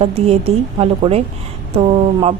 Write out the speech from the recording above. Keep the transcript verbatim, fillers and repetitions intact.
দিয়ে দিই ভালো করে। তো।